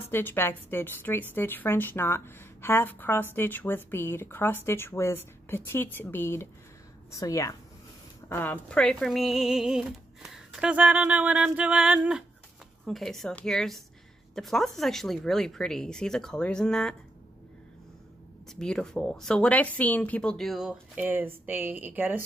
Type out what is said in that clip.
Stitch, back stitch, straight stitch, French knot, half cross stitch with bead, cross stitch with petite bead. So yeah, pray for me, because I don't know what I'm doing. Okay, so here's the floss is actually really pretty. You see the colors in that? It's beautiful. So what I've seen people do is they get a